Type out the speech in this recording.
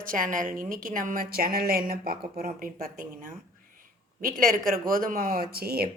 Channel. இன்றைக்கி நம்ம சேனலில் என்ன பார்க்க போகிறோம் அப்படின்னு பார்த்தீங்கன்னா, வீட்டில் இருக்கிற கோதுமை வச்சு.